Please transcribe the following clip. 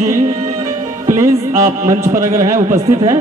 Please आप मंच पर अगर हैं, उपस्थित हैं।